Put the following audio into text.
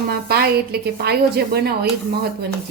પાય એટલે કે પાયો જે બનાવો એ જ મહત્ત્વની.